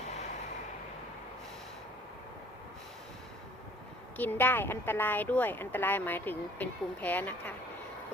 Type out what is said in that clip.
กินได้อันตรายด้วย อันตรายหมายถึงเป็นภูมิแพ้นะคะ